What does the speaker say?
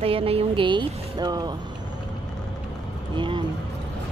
Ayan na yung gate. Oh. Ayan.